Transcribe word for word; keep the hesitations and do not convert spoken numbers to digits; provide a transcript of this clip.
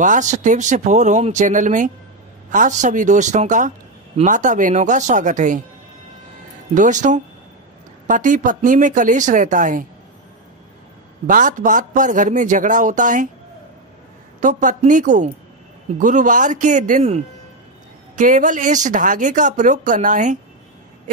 Vastu tips for home channel में आप सभी दोस्तों का, माता बहनों का स्वागत है। दोस्तों, पति पत्नी में कलेश रहता है, बात बात पर घर में झगड़ा होता है, तो पत्नी को गुरुवार के दिन केवल इस धागे का प्रयोग करना है।